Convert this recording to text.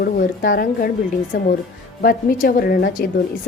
रोडवर तारांगण बिल्डिंगसमोर बातमीच्या वर्णनाचे दोन इसम.